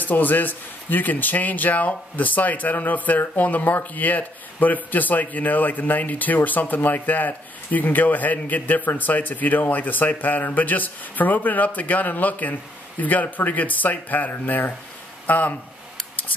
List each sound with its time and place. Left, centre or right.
0.0 s speech: left